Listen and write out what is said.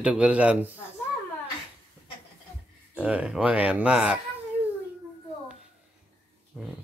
Duduk barusan. Emang enak.